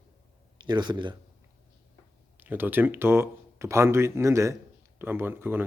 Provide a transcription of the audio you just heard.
이렇습니다. 또 반도 있는데 또 한번 그거는.